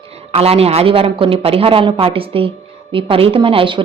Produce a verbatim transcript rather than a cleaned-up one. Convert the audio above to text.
అలానే ఆదివారం కొన్ని పరిహారాలను పాటిస్తే విపరీతమైన ఐశ్వర్యం.